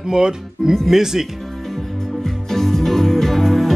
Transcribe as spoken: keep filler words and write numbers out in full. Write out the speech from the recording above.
Mode music.